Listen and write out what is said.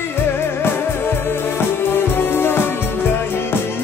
남자이니.